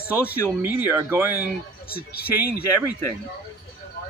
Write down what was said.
Social media are going to change everything.